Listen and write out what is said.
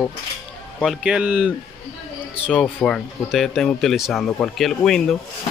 Cualquier software que ustedes estén utilizando, cualquier Windows.